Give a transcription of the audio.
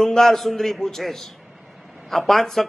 શૃંગાર સુંદરી પૂછે છે. આ પાંચ.